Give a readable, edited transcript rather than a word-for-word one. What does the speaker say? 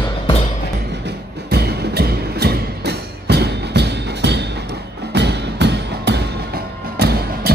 (no speech)